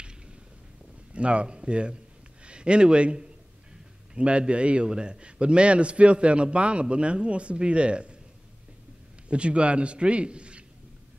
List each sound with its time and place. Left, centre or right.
1.1 s a man's voice: right
9.3 s a man's voice: right